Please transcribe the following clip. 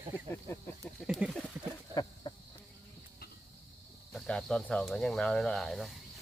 อากาศตอนเช้าก็ยังหนาวเลยเนาะอ้ายเนาะ